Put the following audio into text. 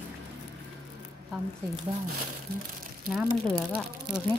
ทำสีได้นะน้ำมันเหลือก็แบบนี้